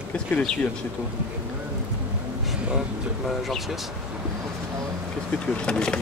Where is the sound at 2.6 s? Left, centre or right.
Centre.